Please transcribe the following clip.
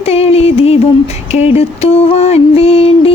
തെളിദീപം കെടുത്തുവാൻ വേണ്ടി.